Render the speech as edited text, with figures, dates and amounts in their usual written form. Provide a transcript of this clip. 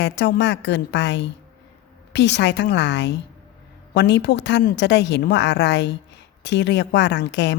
เจ้ามากเกินไป พี่ชายทั้งหลาย วันนี้พวกท่านจะได้เห็นว่าอะไรที่เรียกว่ารังแก